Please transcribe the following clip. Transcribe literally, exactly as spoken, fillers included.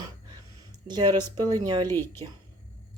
Для розпилення олійки.